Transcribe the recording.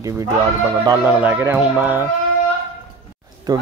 की वीडियो आज बना डालने लग रहा हूँ मैं।